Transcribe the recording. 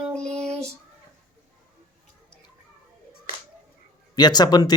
English. याचा पण ते.